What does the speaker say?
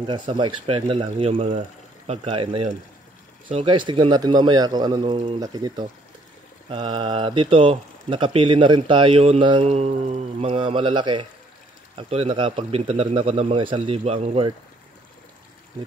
Hanggang sa ma-expire na lang yung mga pagkain na yon. So guys, tignan natin mamaya kung ano nung laki nito. Dito, nakapili na rin tayo ng mga malalaki. Actually, nakapagbenta na rin ako ng mga 1,000 ang worth.